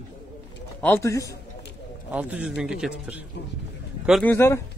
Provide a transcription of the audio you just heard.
600? 600 миңге кетиптир. Көрдүңүздөрбү?